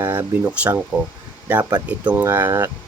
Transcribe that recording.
Binuksan ko, dapat itong